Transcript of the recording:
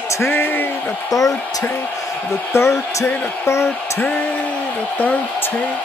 13, a 13, the 13, a 13, a 13.